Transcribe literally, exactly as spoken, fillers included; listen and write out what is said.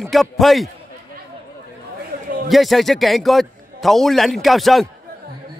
Cấp Phi với sự xuất hiện của thủ lĩnh Cao Sơn.